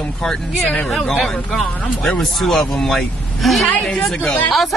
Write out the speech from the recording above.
Cartons and they were gone. They were gone. I'm like, there was two of them like 3 days ago.